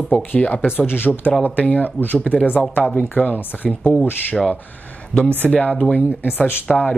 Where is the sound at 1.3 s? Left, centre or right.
Left.